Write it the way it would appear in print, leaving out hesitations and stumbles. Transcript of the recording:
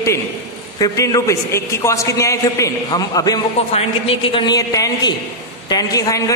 15 rupees. एक की cost कितनी आई? 15। हम अभी हमको फाइंड कितनी की करनी है? 10 की। 10 की फाइंड।